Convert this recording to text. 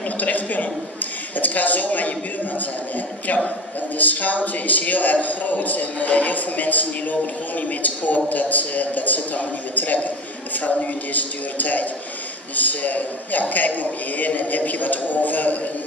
Nog terecht kunnen. Het kan zomaar je buurman zijn, hè? Ja. Want de schaamte is heel erg groot en heel veel mensen die lopen er gewoon niet mee te koop dat ze het allemaal niet meer trekken. Vooral nu in deze dure tijd. Dus ja, kijk om je heen en heb je wat over.